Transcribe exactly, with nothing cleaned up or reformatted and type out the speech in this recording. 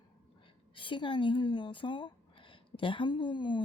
시간이 흘러서 이제 한부모.